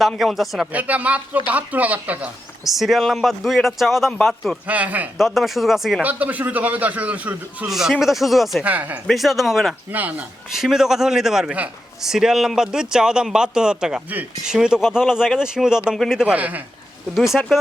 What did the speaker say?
দাম কেমন চাচ্ছেন আপনি? এটা মাত্র 72,000 টাকা। সিরিয়াল নাম্বার 2, এটা চাওয়া দাম 72। হ্যাঁ হ্যাঁ। দরদামের সুযোগ আছে কিনা? একদম সীমিতভাবে দর্শকের জন্য সুযোগ আছে। সীমিত সুযোগ আছে। হ্যাঁ। বেশি দরদাম হবে না? না না। সীমিত কথা বলে নিতে পারবে। হ্যাঁ। সিরিয়াল নাম্বার 2, চাওয়া দাম 72,000 টাকা। জি। সীমিত কথা বলার জায়গাতে সীমিত দরদাম করে নিতে পারবে। হ্যাঁ। তো দুই সাইড করে।